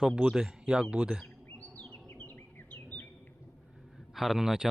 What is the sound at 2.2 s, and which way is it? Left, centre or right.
Bird, left.